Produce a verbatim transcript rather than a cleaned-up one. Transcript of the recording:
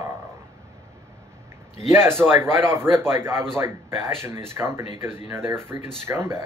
Um, yeah, so like right off rip, like I was like bashing this company because, you know, they're a freaking scumbag.